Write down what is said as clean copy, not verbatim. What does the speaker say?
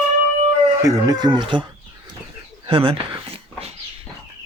2 günlük yumurta. Hemen.